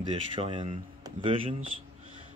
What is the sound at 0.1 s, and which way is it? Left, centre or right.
Speech, centre.